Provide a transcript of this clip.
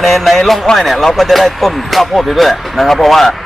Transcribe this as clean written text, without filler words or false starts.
ในร่องอ้อยเนี่ยเราก็จะได้ต้นข้าวโพดไปด้วยนะครับ เพราะว่า